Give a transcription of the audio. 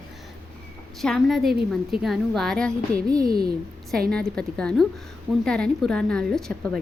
శ్యామలాదేవి మంత్రిగాను, వారాహిదేవి సైనాధిపతిగాను ఉంటారని పురాణాల్లో చెప్పబడింది.